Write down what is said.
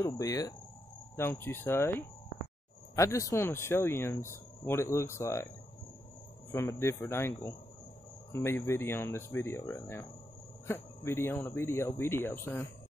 Little bit, don't you say? I just want to show you what it looks like from a different angle. Me videoing this video right now. Video on a video, video, son.